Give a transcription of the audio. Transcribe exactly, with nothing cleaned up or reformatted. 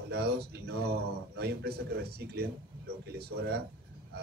Lados y no, no hay empresas que reciclen lo que les sobra.